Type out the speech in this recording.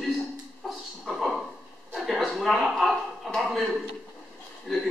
ما خصكش تبقى الفراغ، كيحاسبونا على أضعف ما يمكن. الا.